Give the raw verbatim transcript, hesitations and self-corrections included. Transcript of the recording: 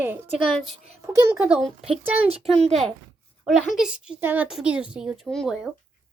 제가 포켓몬 카드 백 장을 시켰는데 원래 한 개씩 주다가 두 개 줬어요. 이거 좋은 거예요?